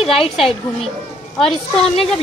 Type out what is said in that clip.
Right side घूमी। और इसको हमने जब